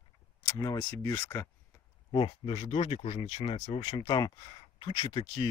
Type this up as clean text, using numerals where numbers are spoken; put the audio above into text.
Новосибирска. О, даже дождик уже начинается. В общем, там тучи такие.